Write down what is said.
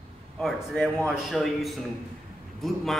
Alright, today I want to show you some glute.